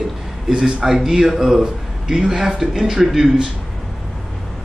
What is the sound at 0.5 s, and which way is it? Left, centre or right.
Speech, right.